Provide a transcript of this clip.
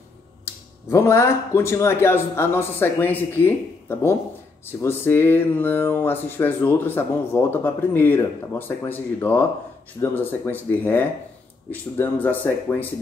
Vamos lá, continuar aqui a nossa sequência aqui, tá bom? Se você não assistiu as outras, tá bom? Volta para a primeira, tá bom? A sequência de Dó, estudamos a sequência de Ré, estudamos a sequência